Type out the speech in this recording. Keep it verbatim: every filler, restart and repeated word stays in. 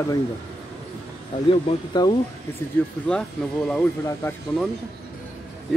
Ainda. Ali é o Banco Itaú. Esse dia eu fui lá, não vou lá hoje, vou na Caixa Econômica. E